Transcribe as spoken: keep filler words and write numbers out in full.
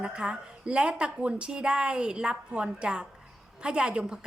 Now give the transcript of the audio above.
นะคะ และตระกูลที่ได้รับพรจากพญายมพ